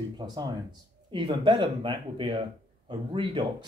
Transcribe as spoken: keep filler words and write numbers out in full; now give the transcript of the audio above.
Plus ions. Even better than that would be a, a redox.